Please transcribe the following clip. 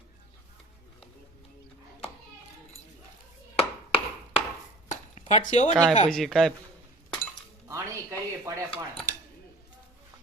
ફાટશે હો. નિખા. કાંઈ પછી કાંઈ. અણી કરવી પડે પણ.